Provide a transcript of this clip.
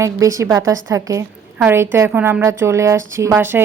বেশি বাতাস থাকে। আর এই তো এখন আমরা চলে আসছি বাসায়।